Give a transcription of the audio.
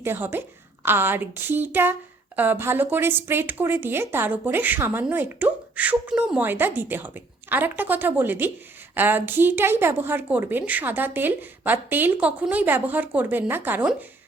হবে। আর ঘিটা ভালো করে স্প্রেড করে দিয়ে তার উপরে সামান্য একটু শুকনো ময়দা দিতে হবে। আর একটা কথা বলে দিই, ঘিটাই ব্যবহার করবেন, সাদা তেল বা তেল কখনোই ব্যবহার করবেন না, কারণ